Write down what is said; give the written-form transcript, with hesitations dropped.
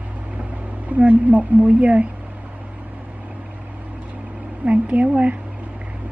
Mình một mũi dời, bạn kéo qua.